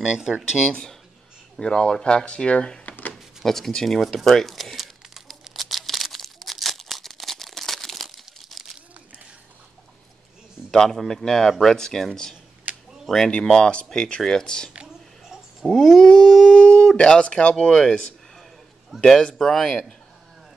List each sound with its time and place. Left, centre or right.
0.0 s speech: centre
1.6 s speech: centre
3.4 s speech: centre
4.0 s crumpling: centre
10.7 s speech: centre
12.7 s a sound: right
13.1 s speech: centre
13.4 s speech: centre